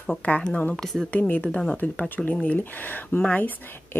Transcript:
Focar, não precisa ter medo da nota de patchouli nele, mas